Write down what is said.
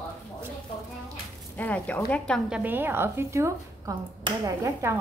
Đây là chỗ gác chân cho bé ở phía trước, còn đây là gác chân.